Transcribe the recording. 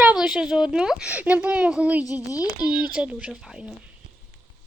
Справилися заодно, не помогли її, і це дуже файно.